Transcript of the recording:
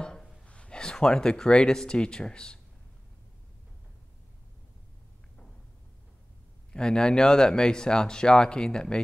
is one of the greatest teachers. And I know that may sound shocking, that may